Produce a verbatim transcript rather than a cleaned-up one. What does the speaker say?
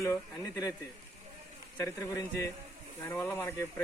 అన్నీ తెలుస్తాయి చరిత్ర గురించి. దానివల్ల మనకి.